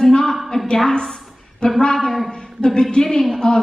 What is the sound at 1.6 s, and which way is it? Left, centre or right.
Speech, left.